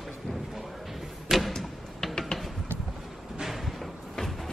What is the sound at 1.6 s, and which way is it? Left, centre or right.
Music, centre.